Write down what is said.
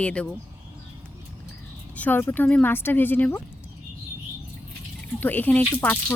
দিয়ে দেবো। সর্বপ্রথম আমি মাছটা ভেজে নেব। তো এখানে একটু পাঁচফোড়ন।